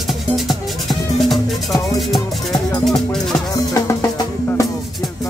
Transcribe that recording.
Martita hoy dijo que ella sí puede llegar, pero que Anita no, quién sabe.